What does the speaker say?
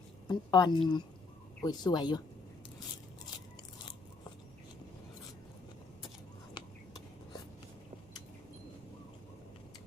มันอ่อน โอ้ย สวยอยู่